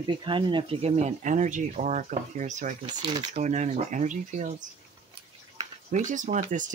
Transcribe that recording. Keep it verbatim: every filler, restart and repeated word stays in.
Be kind enough to give me an energy oracle here so I can see what's going on in the energy fields. We just want this to